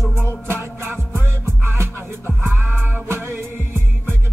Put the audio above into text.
Roll tight, got spray my eye, I hit the highway, making.